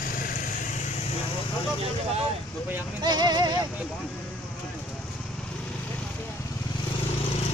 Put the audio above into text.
Bapak Yamin.